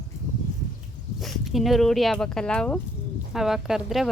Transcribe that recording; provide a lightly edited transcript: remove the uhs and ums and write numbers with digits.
ಇನ್ನೂ ರೂಢಿ ಆಗ್ಬೇಕಲ್ಲ ಅವು, ಅವಾಗ ಕರೆದ್ರೆ.